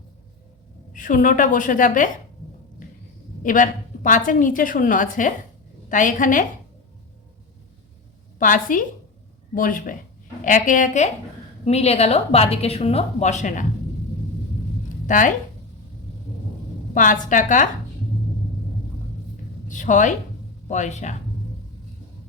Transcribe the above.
শূন্যটা বসে যাবে। এবার পাঁচের নিচে শূন্য আছে, তাই এখানে পাঁচই বসবে। একে একে মিলে গেল, বাঁদিকে শূন্য বসে না, তাই 5 টাকা 6 পয়সা।